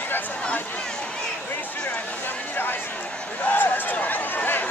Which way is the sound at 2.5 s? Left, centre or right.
Left.